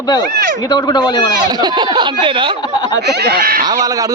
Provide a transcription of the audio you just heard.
ఈత కొట్టుకుంటా పోలే మనం. అంతేనా? వాళ్ళకి.